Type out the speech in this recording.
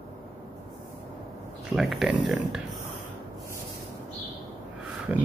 It's like tangent.